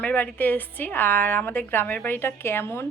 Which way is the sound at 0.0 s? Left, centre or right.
Left.